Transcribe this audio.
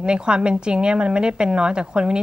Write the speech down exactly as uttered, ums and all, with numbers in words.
ในความเป็นจริงเนี่ยมันไม่ได้เป็นน้อยแต่คนวินิ